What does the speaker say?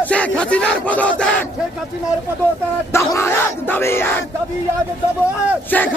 শেখ হাসিনার পদত্যাগ, শেখ হাসিনার পদত্যাগ, দফা এক দাবি এক, দাবি এক দাবি এক। শেখ।